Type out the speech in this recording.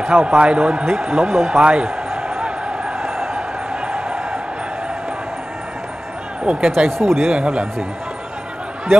เข้าไปโดนพลิกล้มลงไป โอ้แกใจสู้ดีเลยครับแหลมสิงห์ เดี๋ยว